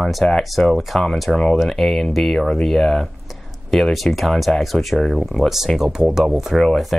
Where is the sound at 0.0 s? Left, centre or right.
Centre.